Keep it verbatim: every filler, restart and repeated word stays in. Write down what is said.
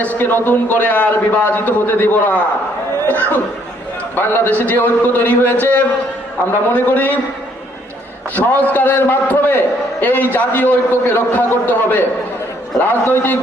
দেশকে নতুন করে আর বিভাজিত হতে দিব না। বাংলাদেশে যে ঐক্য তৈরি হয়েছে, আমরা মনে করি সংস্কারের মাধ্যমে এই জাতীয় ঐক্যকে রক্ষা করতে হবে। রাজনৈতিক।